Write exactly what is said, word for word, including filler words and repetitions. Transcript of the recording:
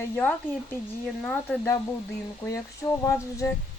Як її під'єднати до будинку? Якщо у вас вже